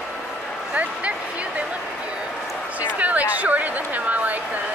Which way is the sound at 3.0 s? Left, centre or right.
Right.